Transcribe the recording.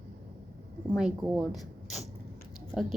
Oh my God. Okay.